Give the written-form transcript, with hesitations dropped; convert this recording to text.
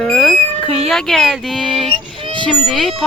Kıyıya geldik. Şimdi.